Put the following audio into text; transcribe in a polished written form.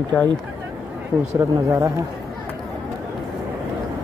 क्या ही खूबसूरत नज़ारा है।